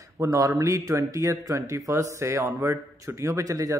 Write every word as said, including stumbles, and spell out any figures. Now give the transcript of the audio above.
वो normally twenty twenty first से onward छुट्टियों पे चले जाते।